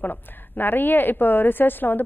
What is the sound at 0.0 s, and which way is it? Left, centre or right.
A woman's voice, left.